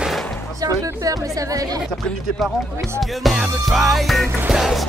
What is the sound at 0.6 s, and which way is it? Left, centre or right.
Speech, right.